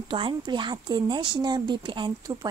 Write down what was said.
Tuan Prihatin Nasional BPN 2.